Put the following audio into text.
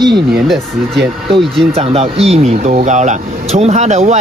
一年的时间都已经长到1米多高了。从它的外。